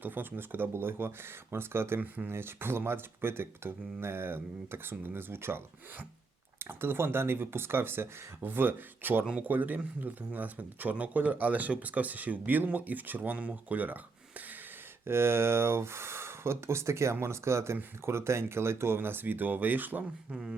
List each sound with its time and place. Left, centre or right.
0.0 s speech: right
2.0 s speech: right
2.3 s speech: right
8.4 s speech: right
15.0 s speech: right
18.9 s speech: right
20.3 s speech: centre